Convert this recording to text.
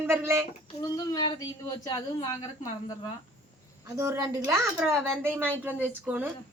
நண்பர்களே. உளுந்தும் வேற தீந்து போச்சு, அதுவும் வாங்குறதுக்கு மறந்துடுறோம். அது ஒரு 2 கிலோ. அப்புறம் வெந்தயம் வாங்கிட்டு வந்து வச்சுக்கோணும்.